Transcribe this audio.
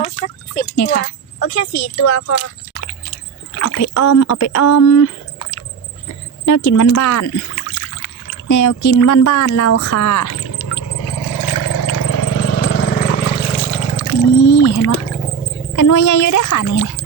สัก10 นี่ค่ะ เอาแค่4ตัวพอ เอาไปอ้อม เอาไปอ้อม แนวกินบ้านๆแนวกินบ้านๆเราค่ะ นี่เห็นปะกันหน่วยใหญ่อยู่ได้อค่ะนี่